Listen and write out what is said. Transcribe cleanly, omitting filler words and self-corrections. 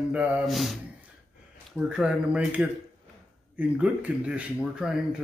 And we're trying to make it in good condition. We're trying to